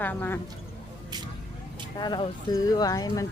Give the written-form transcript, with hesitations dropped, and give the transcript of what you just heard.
ามา ถ้าเราซื้อไว้มัน